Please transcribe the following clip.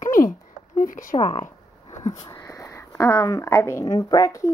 Come here. Let me fix your eye. I've eaten brekkie.